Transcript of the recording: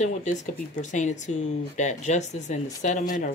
What this could be pertaining to that justice and the settlement or